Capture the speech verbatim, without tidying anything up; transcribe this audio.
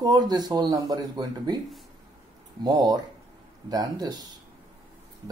Course, this whole number is going to be more than this.